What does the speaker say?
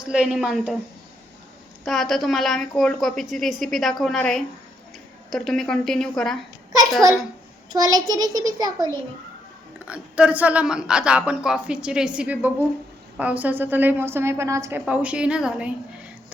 बसलोय निवांत. तर आता तुम्हाला आम्ही कोल्ड कॉफीची रेसिपी दाखवणार आहे, तर तुम्ही कंटिन्यू करा. काय? छोल्याची रेसिपी दाखवली नाही. तर चला मग, आता आपण कॉफीची रेसिपी बघू. पावसाचा तर लय मोसम आहे, पण आज काय पाऊस येईना झालाय.